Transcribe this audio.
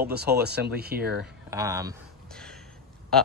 This whole assembly here up.